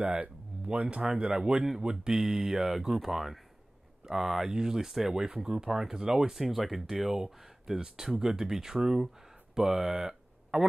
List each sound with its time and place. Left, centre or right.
0.0 s speech: right
0.5 s a sound: right
0.8 s speech: right
2.0 s speech: centre
5.1 s speech: centre